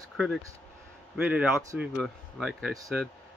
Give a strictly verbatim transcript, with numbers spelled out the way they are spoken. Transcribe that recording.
Critics made it out to be, but like I said,